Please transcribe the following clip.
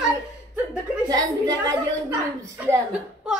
تذكري. تنبدا غادي نقول بالسلامة.